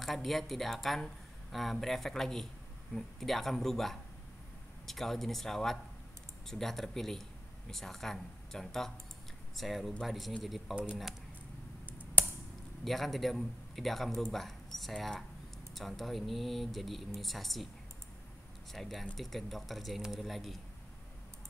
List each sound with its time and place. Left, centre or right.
0.0 s speech: centre
10.7 s speech: centre
12.8 s speech: centre
18.7 s speech: centre